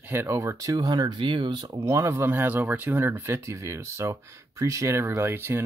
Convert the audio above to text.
Hit over 200 views. One of them has over 250 views. So appreciate everybody tuning.